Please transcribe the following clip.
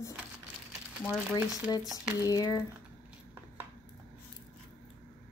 More bracelets here.